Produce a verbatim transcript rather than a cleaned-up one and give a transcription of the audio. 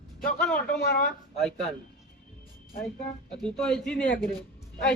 ચોકન auto મારવા. Icon. તું તો અહીંથી નીકળ્યો.